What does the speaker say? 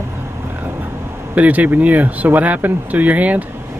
Videotaping you. So what happened to your hand?